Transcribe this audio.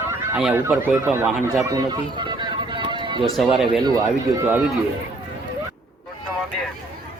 અહીંયા ઉપર કોઈ પણ વાહન જતું નથી. જો સવારે વહેલું આવી ગયું તો આવી ગયું.